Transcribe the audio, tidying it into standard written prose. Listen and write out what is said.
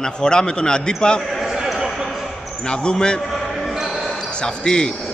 Αναφορά με τον Αντίπα. Να δούμε σε αυτή.